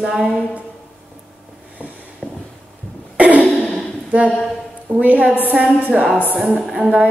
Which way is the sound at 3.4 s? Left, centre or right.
Centre.